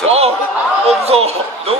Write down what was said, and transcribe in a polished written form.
무서워. 너무.